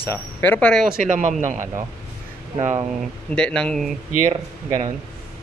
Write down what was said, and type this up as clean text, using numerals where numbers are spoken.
Pero pareho sila, ma'am, ng ano, ng hindi ng year, ganon.